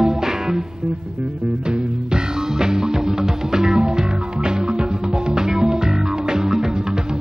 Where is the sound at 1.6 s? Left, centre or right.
Right.